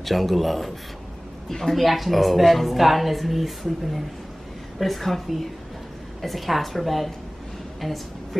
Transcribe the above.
Jungle Love. The only action this bed has gotten is me sleeping in it. But it's comfy. It's a Casper bed, and it's